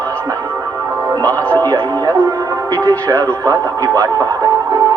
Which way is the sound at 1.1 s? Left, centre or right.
Right.